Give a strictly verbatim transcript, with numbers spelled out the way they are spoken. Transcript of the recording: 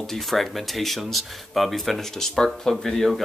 Defragmentations. Bobby finished a spark plug video.